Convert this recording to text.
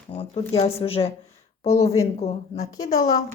От, тут я ось вже половинку накидала.